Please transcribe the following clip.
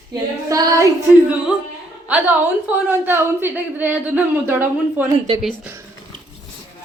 ಎಂತ ಆಯ್ತು ಇದು? ಅದು ಅವನ ಫೋನು ಅಂತ ಅವ್ನು ಸಿಟ್ಟಾಗಿದ್ರೆ ಅದು ನಮ್ಮ ದೊಡ್ಡಮ್ಮನ ಫೋನ್ ಅಂತೆ ಗೈಸ್.